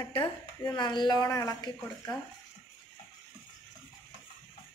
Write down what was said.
എന്നിട്ട് ഇത് നല്ലോണം ഇളക്കി കൊടുക്കുക.